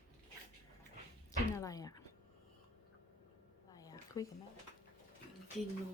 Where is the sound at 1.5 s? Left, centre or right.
Centre.